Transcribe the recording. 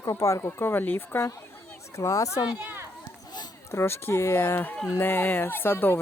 Екопарку Ковалівка з класом. Трошки не садовий.